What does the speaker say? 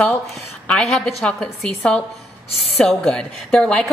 Salt. I had the chocolate sea salt. So good. They're like a